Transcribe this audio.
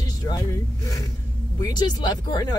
She's driving. We just left Cornell.